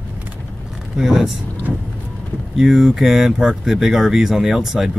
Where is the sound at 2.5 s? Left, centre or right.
Centre.